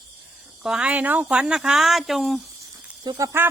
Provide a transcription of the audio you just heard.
ขอให้น้องขวัญนะคะ จง สุขภาพ